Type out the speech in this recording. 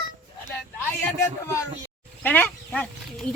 અલે, આ યાર તમારું. તને?